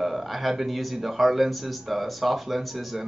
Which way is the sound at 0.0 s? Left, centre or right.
Centre.